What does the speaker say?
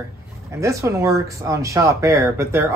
And this one works on Shopair, but there